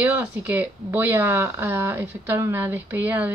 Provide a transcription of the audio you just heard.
Así que voy a efectuar una despedida.